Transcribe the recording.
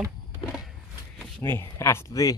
Nih, asli.